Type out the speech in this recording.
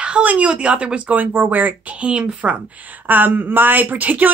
Telling you what the author was going for, where it came from. My particular